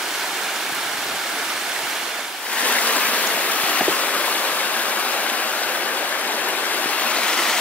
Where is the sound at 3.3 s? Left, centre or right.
Left.